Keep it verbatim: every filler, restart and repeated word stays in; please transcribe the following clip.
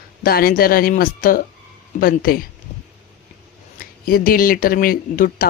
दाणेदार आणि मस्त बनते. इथे दीड लिटर मी दूध ताप.